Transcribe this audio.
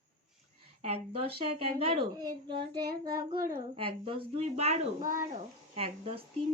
1 10 1 11। 1 10 1 11। 1 10 2 12। 12। 1 10 3।